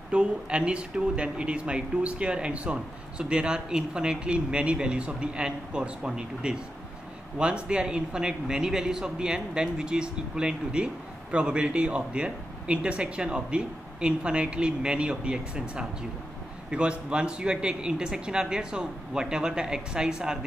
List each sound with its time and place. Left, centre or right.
0.1 s speech: centre